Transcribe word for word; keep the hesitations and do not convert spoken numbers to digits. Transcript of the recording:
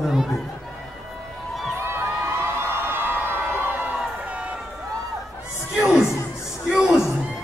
Little bit. Excuse me, excuse me.